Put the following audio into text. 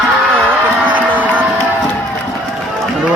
โอ้โหเป็นภาพเลยครับ มาดู